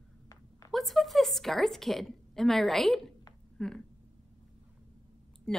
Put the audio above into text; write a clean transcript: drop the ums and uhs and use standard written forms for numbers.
What's with this Garth kid? Am I right? No.